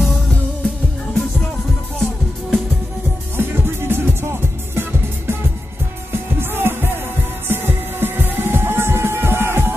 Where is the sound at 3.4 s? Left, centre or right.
Right.